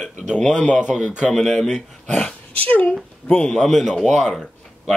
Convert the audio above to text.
The one motherfucker coming at me, boom, I'm in the water.